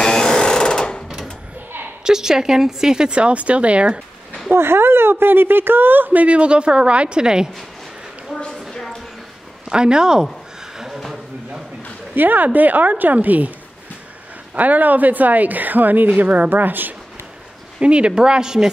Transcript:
Just checking, see if it's all still there. Well, hello, Pennypickle. Maybe we'll go for a ride today. I know. Yeah, they are jumpy. I don't know if it's like, oh, I need to give her a brush. You need a brush, Miss.